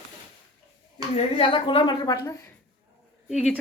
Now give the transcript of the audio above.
ಇದು ಎಲ್ಲ ಖುಲ್ಲಾ ಮಾಡ್ರಿ ಬಾಟ್ಲಿ. ಈಗ.